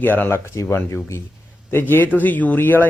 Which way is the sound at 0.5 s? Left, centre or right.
Left.